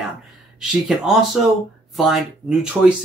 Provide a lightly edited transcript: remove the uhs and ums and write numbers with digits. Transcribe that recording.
She can also find new choices.